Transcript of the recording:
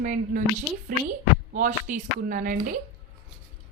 నుంచి free wash తీసుకున్నానండి.